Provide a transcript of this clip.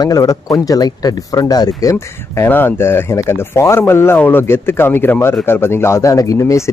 படங்களை விட கொஞ்சம் லைட்டாக டிஃப்ரெண்ட்டாக இருக்குது. ஏன்னா எனக்கு அந்த ஃபார்மலில் அவ்வளோ கெத்து காமிக்கிற மாதிரி இருக்கார் பார்த்தீங்களா, அதான் எனக்கு இன்னுமே.